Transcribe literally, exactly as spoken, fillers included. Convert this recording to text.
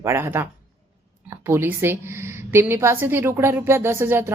પાડ્યા હતા. પોલીસે તેમની પાસેથી રોકડા રૂપિયા દસ હજાર.